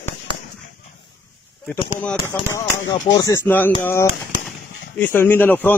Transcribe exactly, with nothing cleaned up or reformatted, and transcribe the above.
Ito po mga kasama ang uh, forces ng uh, Eastern Mindanao Front.